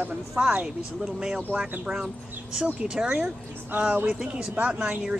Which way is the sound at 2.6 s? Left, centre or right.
Centre.